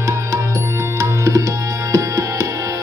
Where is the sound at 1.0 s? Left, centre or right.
Right.